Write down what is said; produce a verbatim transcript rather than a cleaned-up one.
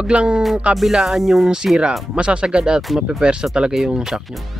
Wag lang kabilaan yung sira, masasagad at mapipersa talaga yung shock nyo.